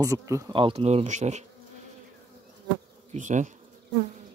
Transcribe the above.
Bozuktu. Altını örmüşler. Güzel.